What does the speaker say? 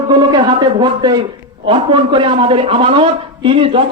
লোকের হাতে ভোট দেই, অর্পণ করে আমাদের আমানত। তিনি যত